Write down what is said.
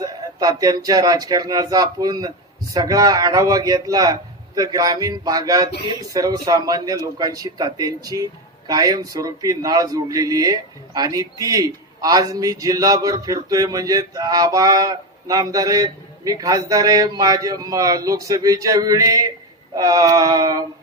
तात्यांच्या राजकारणाचा आपण सगळा आढावा घेतला तर ग्रामीण भागातील सर्वसामान्य लोकांशी तात्यांची कायमस्वरूपी नाळ जोडलेली आहे. आणि ती आज मी जिल्हाभर फिरतोय, म्हणजे आबा नामदार आहेत, मी खासदार आहे. माझ्या लोकसभेच्या वेळी.